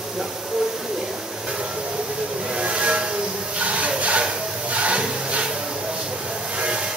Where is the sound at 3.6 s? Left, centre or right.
Right.